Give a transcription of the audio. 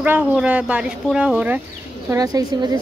पूरा हो रहा है, बारिश पूरा हो रहा है थोड़ा सा, इसी वजह।